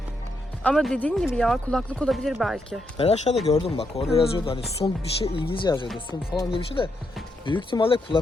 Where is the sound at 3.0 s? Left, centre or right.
Left.